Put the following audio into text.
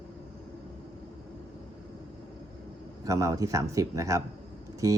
เข้ามาวันที่ 30 นะครับ ที่